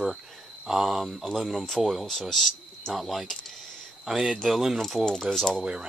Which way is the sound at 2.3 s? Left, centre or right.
Centre.